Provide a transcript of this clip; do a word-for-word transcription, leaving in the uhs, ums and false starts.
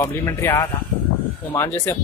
Complementary आया था वो मान जैसे।